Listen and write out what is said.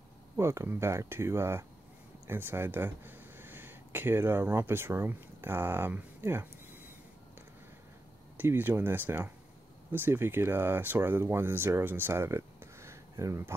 Welcome back to inside the kid Rumpass room. Yeah, TV's doing this now. Let's see if we could sort out the ones and zeros inside of it and